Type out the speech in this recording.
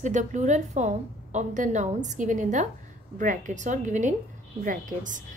With the plural form of the nouns given in the brackets or given in brackets.